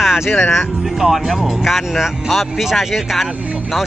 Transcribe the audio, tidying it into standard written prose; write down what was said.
ชื่ออะไรนะ ชื่อกรณ์ครับผม กันนะอ๋อพี่ชายชื่อกันน้อง